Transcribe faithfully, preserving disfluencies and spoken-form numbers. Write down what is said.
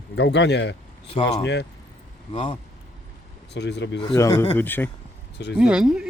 Gałganie! Słuchasz mnie? No. Co żeś zrobił ze Ile on wypił dzisiaj? Co żeś Nie,